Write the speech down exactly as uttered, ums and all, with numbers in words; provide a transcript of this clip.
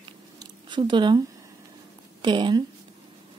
সুতরাং টেন।